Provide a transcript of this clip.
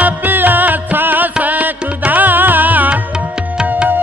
پیاسا سہکدا۔